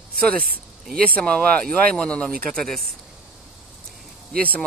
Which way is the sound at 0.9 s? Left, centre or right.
Centre.